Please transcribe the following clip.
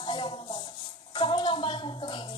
Ayoko ng bata. Tsaka wala akong balak magka-baby.